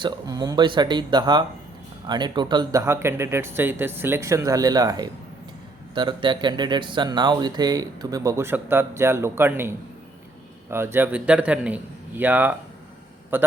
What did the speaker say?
मुंबईसाठी 10 आणि टोटल 10 कॅन्डिडेट्सचं इथे सिलेक्शन झालेलं आहे. तर त्या कॅन्डिडेट्सचं नाव इथे तुम्ही बघू शकतात. ज्या लोकांनी, ज्या विद्यार्थ्यांनी या पदा.